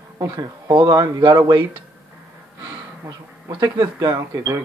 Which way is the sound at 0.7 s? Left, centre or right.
Right.